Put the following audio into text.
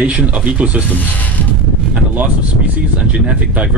Of ecosystems and the loss of species and genetic diversity.